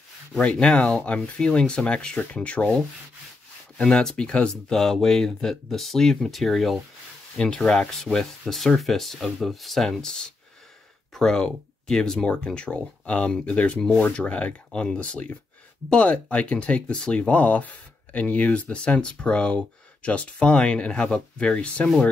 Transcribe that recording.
Right now, I'm feeling some extra control, and that's because the way that the sleeve material interacts with the surface of the Sense Pro gives more control. There's more drag on the sleeve. But I can take the sleeve off and use the Sense Pro just fine and have a very similar